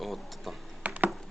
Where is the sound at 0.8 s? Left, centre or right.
Right.